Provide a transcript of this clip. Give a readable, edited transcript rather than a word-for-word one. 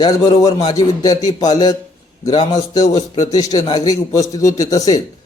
त्याचबरोबर माजी विद्यार्थी, पालक, ग्रामस्थ व प्रतिष्ठित नागरिक उपस्थित होते. तसेच.